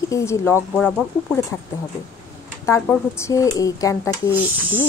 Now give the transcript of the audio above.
এই যে লক বরাবর উপরে থাকতে হবে। তারপর হচ্ছে এই ক্যানটাকে দিয়ে।